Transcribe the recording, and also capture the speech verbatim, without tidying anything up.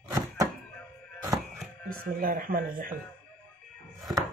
بسم الله الرحمن الرحيم.